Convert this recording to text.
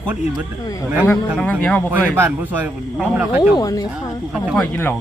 คนอื่นเบิด ทั้งที่เฮาบ่เคย บ้านผู้ซอยยอมรับเขาเจ้า โอ้อันนี้ค่ะ เขาบ่ค่อยกินเหล้า